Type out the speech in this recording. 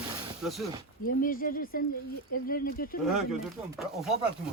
Nasıl? Yemeyeceğini sen evlerine götürmedin mi? He, götürdüm. Ofa bıraktım.